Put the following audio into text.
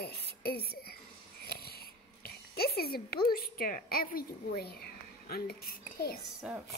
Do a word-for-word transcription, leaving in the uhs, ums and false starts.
This is this is a booster everywhere on its tail. So.